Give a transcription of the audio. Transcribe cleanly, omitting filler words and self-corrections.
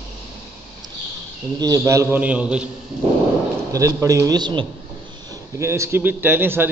इनकी ये बालकोनी हो गई, ग्रिल पड़ी हुई इसमें, लेकिन इसकी भी टाइलें सारी।